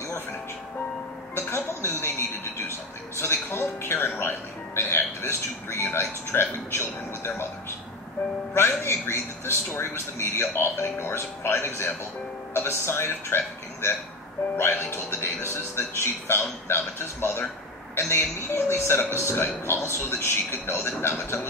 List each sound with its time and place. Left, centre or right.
1.3 s speech: left
8.5 s a man's voice: left